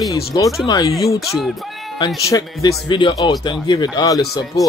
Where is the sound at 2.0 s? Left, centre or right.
Centre.